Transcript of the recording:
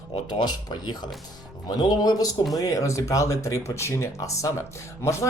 Отож, поїхали. В минулому випуску ми розібрали три причини, а саме маржинальність.